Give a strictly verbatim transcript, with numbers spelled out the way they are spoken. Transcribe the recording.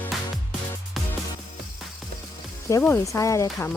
ရဲဘော်တွေစားရတဲ့အခါမှာ။